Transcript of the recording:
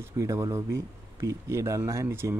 POOBP ये डालना है नीचे में।